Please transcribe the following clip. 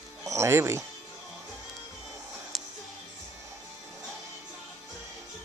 Maybe.